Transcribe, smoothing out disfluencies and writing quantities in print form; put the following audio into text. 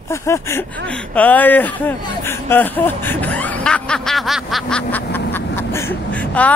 Ay.